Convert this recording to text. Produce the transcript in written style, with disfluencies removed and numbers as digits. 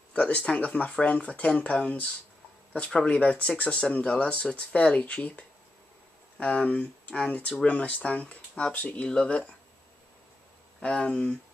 Got this tank off my friend for £10. That's probably about $6 or $7, so it's fairly cheap. And it's a rimless tank. I absolutely love it.